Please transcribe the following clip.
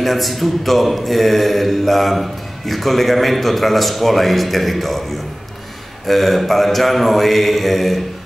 Innanzitutto il collegamento tra la scuola e il territorio. Palagiano è